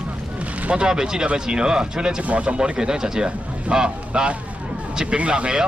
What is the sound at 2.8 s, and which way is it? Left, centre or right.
A man's voice, right.